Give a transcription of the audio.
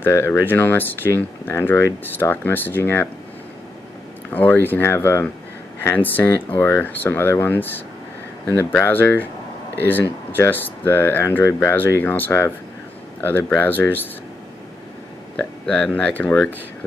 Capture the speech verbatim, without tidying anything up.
The original messaging, Android stock messaging app, or you can have um, Handcent or some other ones. And the browser isn't just the Android browser, you can also have other browsers that, that, and that can work.